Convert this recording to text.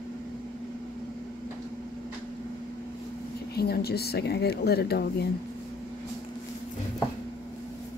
Okay, hang on just a second. I gotta let a dog in.